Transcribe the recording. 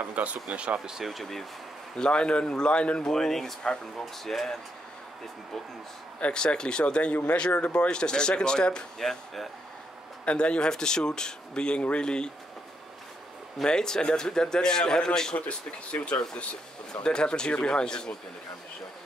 Haven't got something in the shop to suit you. We've linen, wool. Linings, pattern books, yeah, different buttons. Exactly. So then you measure the boys. That's the second step. Yeah. And then you have the suit being really made, and that happens. I cut this, the suits are this. That happens here behind. This won't be in the camera show.